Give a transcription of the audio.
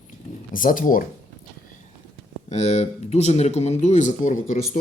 Затвор. Дуже не рекомендую затвор використовувати.